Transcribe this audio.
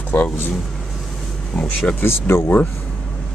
Closing. I'm gonna shut this door.